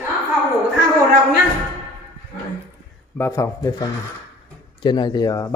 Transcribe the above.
Đó, phòng ngủ tha hồ rộng nhá. Ba phòng, đây phòng trên này thì.